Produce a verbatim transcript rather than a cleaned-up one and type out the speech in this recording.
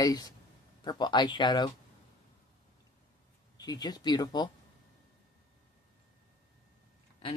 Eyes, purple eyeshadow. She's just beautiful. And